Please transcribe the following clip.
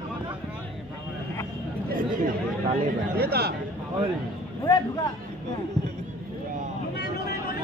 তালে।